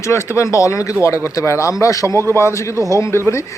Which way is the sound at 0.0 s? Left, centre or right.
Left.